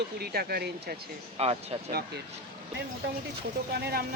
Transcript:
20 টাকা রেঞ্জ আছে। আচ্ছা আচ্ছা। লকেট মোটামুটি ছোট কানের আপনার।